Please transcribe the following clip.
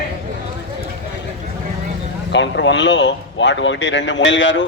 Counter 1లో ward 1, 2, 3 గారు.